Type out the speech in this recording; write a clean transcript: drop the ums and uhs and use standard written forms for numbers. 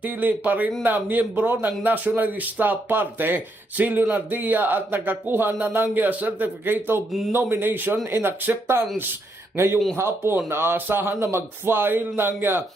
Tili pa rin na miyembro ng Nacionalista Party si Leonardia at nakakuha na ng Certificate of Nomination and Acceptance. Ngayong hapon, aasahan na mag-file ng